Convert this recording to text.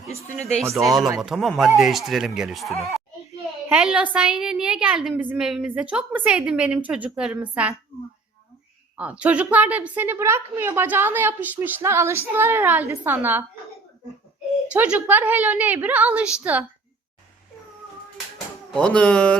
Üstünü değiştirelim Hadi ağlama, tamam mı? Hadi değiştirelim gel üstünü. Hello, sen yine niye geldin bizim evimize? Çok mu sevdin benim çocuklarımı sen? Aa, çocuklar da seni bırakmıyor. Bacağına yapışmışlar. Alıştılar herhalde sana. Çocuklar Hello Neighbor'a alıştı. Onur.